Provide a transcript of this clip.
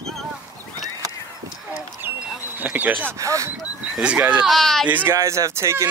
These guys have taken.